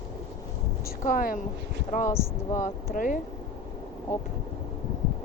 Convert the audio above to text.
Чекаємо. Раз, два, три. Оп.